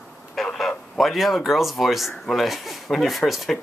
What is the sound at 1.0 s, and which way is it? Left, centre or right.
Speech, centre.